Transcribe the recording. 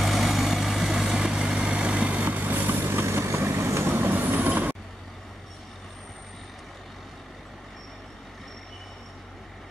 (no speech)